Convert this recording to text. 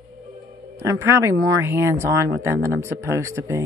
I'm probably more hands-on with them than I'm supposed to be.